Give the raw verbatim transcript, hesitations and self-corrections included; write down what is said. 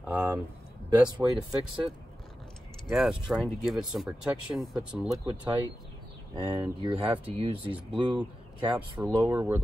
Um, best way to fix it, yeah, is trying to give it some protection, put some Liquidtight, and you have to use these blue caps for lower where the